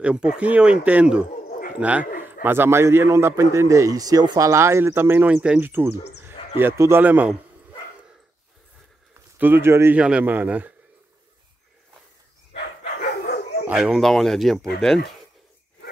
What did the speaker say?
Um pouquinho eu entendo, né? Mas a maioria não dá para entender. E se eu falar, ele também não entende tudo. E é tudo alemão. Tudo de origem alemã, né? Aí vamos dar uma olhadinha por dentro.